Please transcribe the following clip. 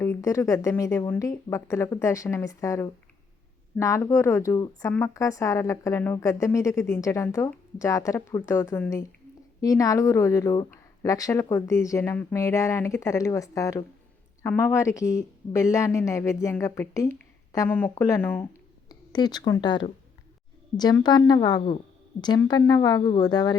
ఇద్దరు గద్దె మీదే ఉండి భక్తులకు దర్శనమిస్తారు. నాలుగో రోజు సమ్మక్క సారలక్కలను గద్దె మీదకి దించడంతో జాతర పూర్తవుతుంది. ఈ 4 రోజులు లక్షల కొద్దీ జనం మేడారానికి తరలి వస్తారు. అమ్మవారికి బెల్లాన్ని నైవేద్యంగా పెట్టి తమ మొక్కులను తీర్చుకుంటారు. జంపన్న వాగు. జంపన్న వాగు గోదావరి.